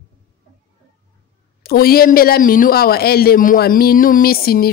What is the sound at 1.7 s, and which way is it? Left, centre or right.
Speech, left.